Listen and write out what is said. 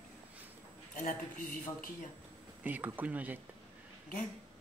Elle est un peu plus vivante qu'hier. Et coucou Noisette. Regarde.